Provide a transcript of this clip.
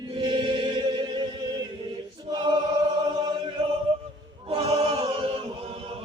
Вічная.